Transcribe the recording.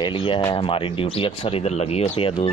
ले लिया है। हमारी ड्यूटी अक्सर इधर लगी होती है दूध।